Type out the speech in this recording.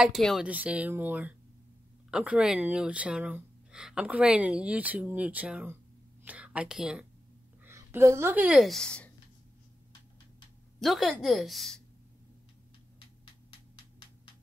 I can't with this anymore. I'm creating a new channel. I'm creating a YouTube new channel. I can't. Because look at this. Look at this.